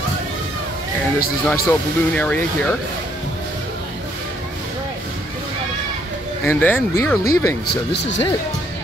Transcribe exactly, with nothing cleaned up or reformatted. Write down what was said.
And this is a nice little balloon area here. And then we are leaving, so this is it.